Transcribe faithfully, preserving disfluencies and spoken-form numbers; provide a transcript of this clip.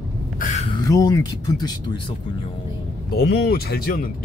그런 깊은 뜻이 또 있었군요. 너무 잘 지었는데.